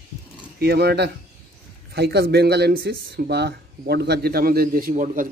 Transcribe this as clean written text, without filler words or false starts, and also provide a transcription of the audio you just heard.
এই আমার একটা ফাইকাস বেঙ্গালেন্সিস বা বটগাছ, যেটা আমাদের দেশি বটগাছ।